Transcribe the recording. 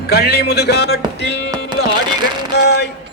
கள்ளி முதுகாட்டில் ஆடிகண்டாய்.